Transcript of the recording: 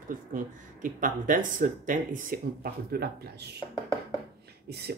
qui parle d'un seul thème. Ici, on parle de la plage. Ici,